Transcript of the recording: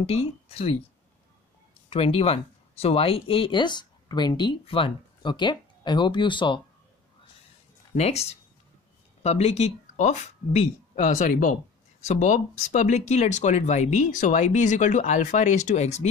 23, 21. So YA is 21. Okay, I hope you saw. Next, public key of Bob. So Bob's public key, let's call it YB. So YB is equal to alpha raised to XB.